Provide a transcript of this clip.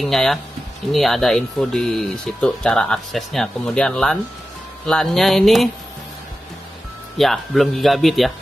Ya. Ini ada info di situ cara aksesnya. Kemudian LAN-nya ini ya belum gigabit ya.